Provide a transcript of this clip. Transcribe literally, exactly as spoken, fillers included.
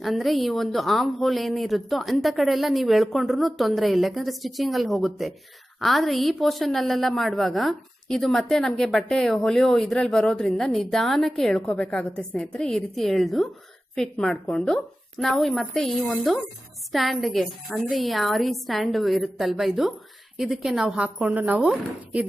ಅಂದ್ರೆ ಈ ಒಂದು ಆರ್ಮ್ ಹೋಲ್ ಏನಿರುತ್ತೋ ಅಂತ ಕಡೆ ಎಲ್ಲ ನೀವು ಎಳ್ಕೊಂಡ್ರು ತೊಂದರೆ ಇಲ್ಲ, ಯಾಕಂದ್ರೆ ಸ್ಟಿಚಿಂಗ್ ಅಲ್ಲಿ ಹೋಗುತ್ತೆ. ಆದ್ರೆ ಈ ಪೋರ್ಷನ್ ಅಲ್ಲೆಲ್ಲ ಮಾಡುವಾಗ ಇದು ಮತ್ತೆ ನಮ್ಗೆ ಬಟ್ಟೆ ಹೊಲಿಯೋ ಇದ್ರಲ್ಲಿ ಬರೋದ್ರಿಂದ ನಿಧಾನಕ್ಕೆ ಎಳ್ಕೋಬೇಕಾಗುತ್ತೆ ಸ್ನೇಹಿತರೆ. ಈ ರೀತಿ ಎಳ್ದು ಫಿಟ್ ಮಾಡ್ಕೊಂಡು ನಾವು ಮತ್ತೆ ಈ ಒಂದು ಸ್ಟ್ಯಾಂಡ್ಗೆ, ಅಂದ್ರೆ ಈ ಆರಿ ಸ್ಟ್ಯಾಂಡ್ ಇರುತ್ತಲ್ವಾ ಇದು, ಇದಕ್ಕೆ ನಾವು ಹಾಕೊಂಡು ನಾವು.